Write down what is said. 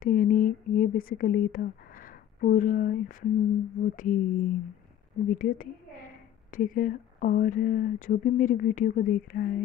तो यानी ये बेसिकली था पूरा वो थी वीडियो थी, ठीक है। और जो भी मेरी वीडियो को देख रहा है।